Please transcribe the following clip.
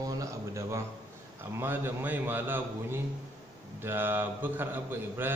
Wani abu daban, amma da Mai Mala Buni da Bukar Abba Ibrahim.